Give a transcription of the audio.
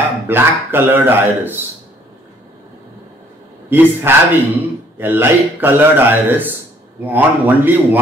Black colored iris is having a light colored iris on only.